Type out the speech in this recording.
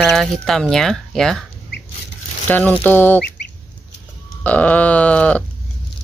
Hitamnya ya. Dan untuk